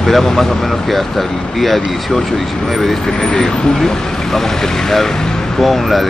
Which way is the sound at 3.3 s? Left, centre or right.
Left.